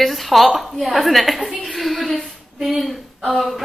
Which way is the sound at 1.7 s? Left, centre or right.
Centre.